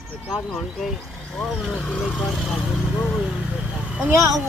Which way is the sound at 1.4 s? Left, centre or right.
Centre.